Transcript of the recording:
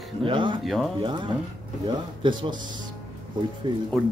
Ne? Ja, ja, ne? Ja, das, was heute fehlt. Und